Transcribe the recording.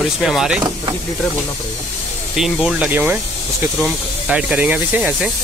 और इसमें हमारे 25 लीटर बोलना पड़ेगा, 3 बोल्ट लगे हुए हैं, उसके थ्रू हम टाइट करेंगे अभी से ऐसे।